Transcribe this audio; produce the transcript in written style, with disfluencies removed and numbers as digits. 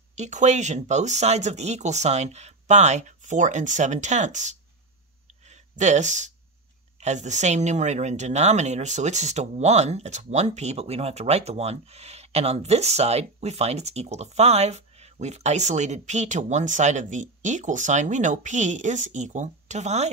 equation, both sides of the equal sign, by 4 and 7 tenths. This has the same numerator and denominator, so it's just a 1. It's 1p, but we don't have to write the 1. And on this side, we find it's equal to 5. We've isolated p to one side of the equal sign. We know p is equal to 5.